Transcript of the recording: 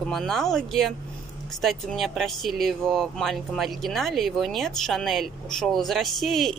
Аналоге. Кстати, у меня просили его в маленьком оригинале, его нет. Шанель ушел из России.